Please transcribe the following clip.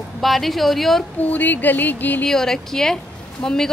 बारिश हो रही है और पूरी गली गीली हो रखी है। मम्मी को।